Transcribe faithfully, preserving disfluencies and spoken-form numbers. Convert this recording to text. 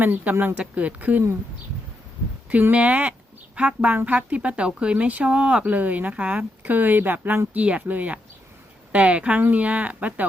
มันกำลังจะเกิดขึ้น ถึงแม้พรรคบางพรรคที่ป้าแต๋วเคยไม่ชอบเลยนะคะ เคยแบบรังเกียจเลยอะ แต่ครั้งเนี้ยป้าแต๋ว